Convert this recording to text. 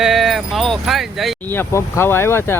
માવો ખાઈને જાય. અહીંયા પંપ ખાવા આવ્યા હતા.